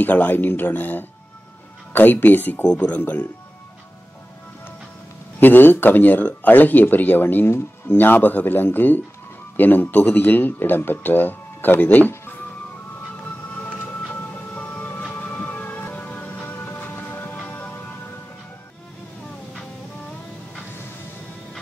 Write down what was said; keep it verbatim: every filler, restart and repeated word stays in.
களாய் நின்றன கைபேசி கோபுரங்கள். இது கவிஞர் அழகிய பெரியவனின் ஞாபக விலங்கு எனும் தொகுதியில் இடம்பெற்ற கவிதை.